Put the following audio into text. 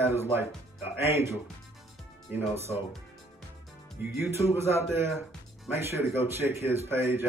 That is like an angel, you know. So you YouTubers out there, make sure to go check his page.